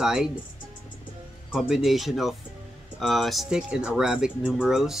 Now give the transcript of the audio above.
Side, combination of stick and Arabic numerals.